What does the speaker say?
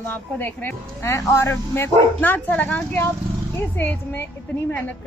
हम आपको देख रहे हैं और मेरे को इतना अच्छा लगा कि आप इस एज में इतनी मेहनत।